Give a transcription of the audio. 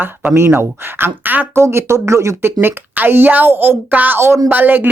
Paminaw. Ang akong itudlo yung teknik, ayaw og kaon baleg.